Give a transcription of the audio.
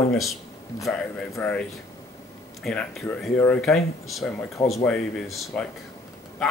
This very, very, very inaccurate here, okay? So my coswave is like